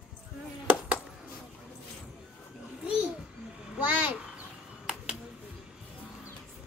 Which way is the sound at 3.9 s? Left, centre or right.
Right.